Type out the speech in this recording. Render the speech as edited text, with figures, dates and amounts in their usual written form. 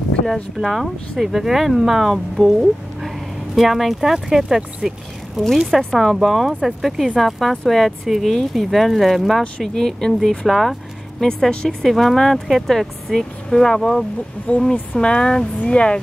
Cloche blanche, c'est vraiment beau et en même temps très toxique. Oui, ça sent bon, ça se peut que les enfants soient attirés puis veulent mâchouiller une des fleurs, mais sachez que c'est vraiment très toxique. Il peut avoir vomissement, diarrhée.